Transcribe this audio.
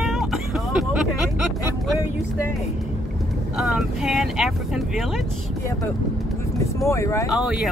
now. Oh, okay. And where are you staying? Pan African Village. Yeah, but with Miss Moy, right? Oh, yeah.